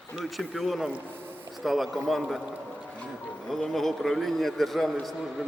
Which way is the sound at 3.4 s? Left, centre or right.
Centre.